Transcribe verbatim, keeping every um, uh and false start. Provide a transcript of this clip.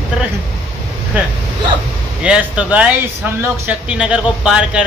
Yes, तो guys हम लोग शक्ति नगर को पार कर।